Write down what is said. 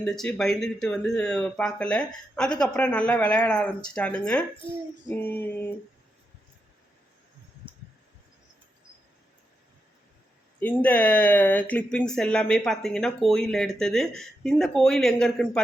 இருந்துச்சு, பயந்துக்கிட்டு வந்து பார்க்கல. அதுக்கப்புறம் நல்லா விளையாட ஆரம்பிச்சிட்டானுங்க. இந்த கிளிப்பிங்ஸ் எல்லாமே பார்த்தீங்கன்னா கோயிலில் எடுத்தது. இந்த கோயில் எங்கே இருக்குன்னு.